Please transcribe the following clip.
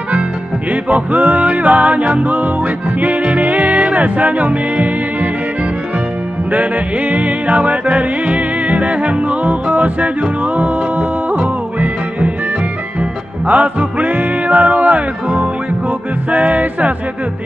Ipohýiva añandúgui kirirĩme che añomi. Nde ne'ĩra gueteri rehendu ko che jurúgui. Asufríva rohayhúgui ku kyséicha che kytĩ.